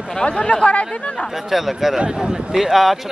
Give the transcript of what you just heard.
हजुरले गराइदिनु न। चल कर।